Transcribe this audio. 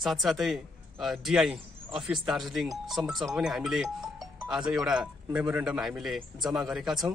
साथसाथै DI office Darjeeling समक्षमा पनि हामीले आज एउटा मेमोरेन्डम हामीले जम्मा गरेका छौँ।